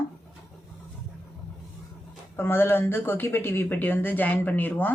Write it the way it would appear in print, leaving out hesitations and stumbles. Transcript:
இப்போ முதல்ல வந்து கொக்கி பெட்டி வி பெட்டி வந்து ஜாயின் பண்ணிடுவோம்.